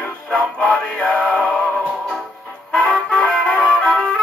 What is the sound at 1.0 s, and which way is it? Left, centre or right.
Music, left.